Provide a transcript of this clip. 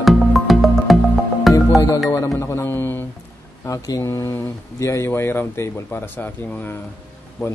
Ngayon po ay gagawa naman ako ng aking DIY round table para sa aking mga.